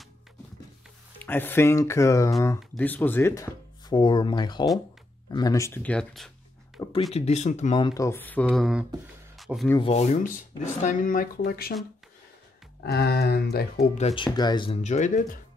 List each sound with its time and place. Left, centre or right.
1.2 s speech: centre
6.8 s a sound: centre
7.2 s speech: left; by 9.8 s centre
9.8 s speech: left
12.8 s speech: left